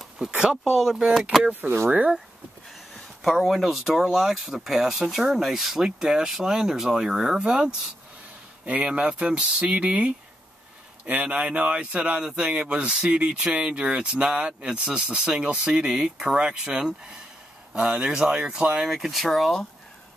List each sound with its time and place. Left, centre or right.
0.4 s speech: centre
1.5 s speech: right
3.3 s speech: centre; by 10.1 s right
11.2 s speech: right
18.9 s speech: centre